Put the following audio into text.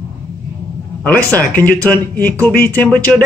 Alexa, can you turn Ecobee temperature